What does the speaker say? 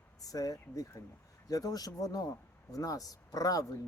Це дихання. Для того, щоб воно в нас правильно.